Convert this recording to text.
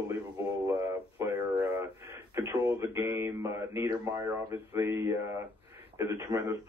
Unbelievable player, controls the game. Niedermayer obviously is a tremendous